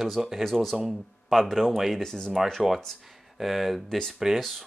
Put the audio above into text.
Resolução padrão aí desses smartwatches desse preço.